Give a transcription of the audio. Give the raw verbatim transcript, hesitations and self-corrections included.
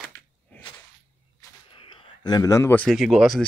Lembrando você que gosta de